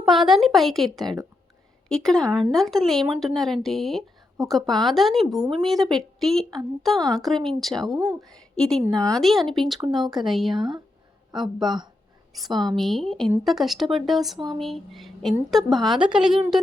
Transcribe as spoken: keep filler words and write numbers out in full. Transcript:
పాదాన్ని పైకెత్తాడు. ఇక్కడ ఆండాళ్ తల్లి ఏమంటున్నారంటే, ఒక పాదాన్ని భూమి మీద పెట్టి అంతా ఆక్రమించావు, ఇది నాది అనిపించుకున్నావు కదయ్యా. అబ్బా స్వామి, ఎంత కష్టపడ్డావు స్వామి, ఎంత బాధ కలిగి ఉంటుంది.